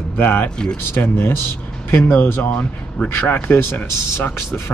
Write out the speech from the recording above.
That, you extend this, pin those on, retract this, and it sucks the front.